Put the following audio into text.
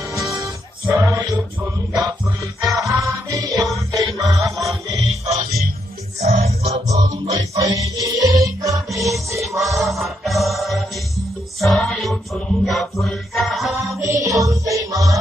सयौं ढुङ्गा फुलका हामी एउटै माला नेपाली, सार्वभौमै फैलिएका मेची महाकाली। सयौं ढुङ्गा फुलका हामी एउटै।